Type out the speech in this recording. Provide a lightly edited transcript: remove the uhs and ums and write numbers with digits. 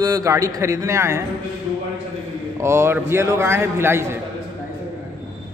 गाड़ी खरीदने आए हैं और भैया लोग आए हैं भिलाई से।